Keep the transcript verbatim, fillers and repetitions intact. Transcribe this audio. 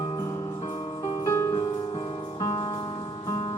(no speech)